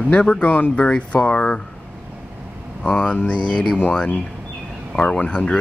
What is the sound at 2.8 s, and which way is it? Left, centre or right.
Speech, centre.